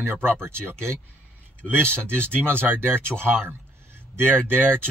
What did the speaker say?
On your property, okay? Listen, these demons are there to harm. They are there to